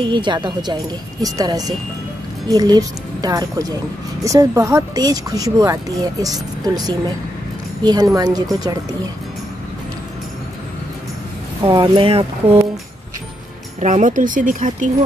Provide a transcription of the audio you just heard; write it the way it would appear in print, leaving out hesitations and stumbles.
ये ज़्यादा हो जाएंगे इस तरह से, ये लीव्स डार्क हो जाएंगे। इसमें बहुत तेज़ खुशबू आती है इस तुलसी में, ये हनुमान जी को चढ़ती है। और मैं आपको रामा तुलसी दिखाती हूँ।